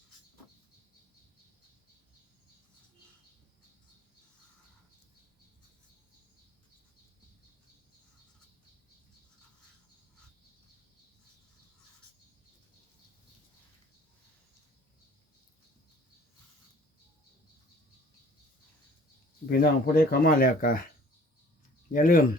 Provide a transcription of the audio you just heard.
พี่น้องผู้ใดเข้ามาแล้วก็ อย่าลืม